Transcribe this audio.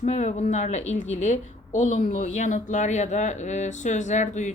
Ve bunlarla ilgili olumlu yanıtlar ya da sözler duyacak.